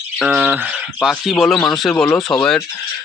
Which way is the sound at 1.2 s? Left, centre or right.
Centre.